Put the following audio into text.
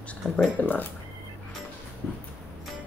Just gonna break them up.